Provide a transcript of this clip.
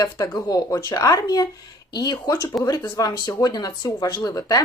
та ГО «Очі армії» і хочу поговорити з вами сьогодні на цю важливу тему.